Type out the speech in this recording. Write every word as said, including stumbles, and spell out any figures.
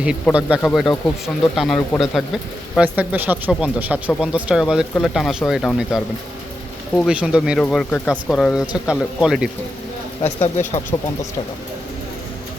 Hit product দেখাবো, এটাও খুব সুন্দর, টানার উপরে থাকবে। প্রাইস থাকবে সাতশো পঞ্চাশ। সাতশো পঞ্চাশ টাকা বাজেট করলে টানা সহ এটাও নিতে পারবেন। খুবই সুন্দর মিরর ওয়ার্কের কাজ করা রয়েছে, quality full. Price থাকবে সাতশো পঞ্চাশ টাকা।